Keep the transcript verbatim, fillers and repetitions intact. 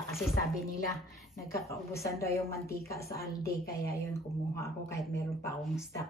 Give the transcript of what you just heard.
Kasi sabi nila, nagkakaubusan daw yung mantika sa Aldi. Kaya yun, kumuha ako kahit meron pa akong stock.